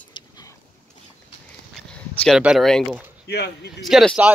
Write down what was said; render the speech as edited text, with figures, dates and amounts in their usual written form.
It's got a better angle. Yeah, it's got a side.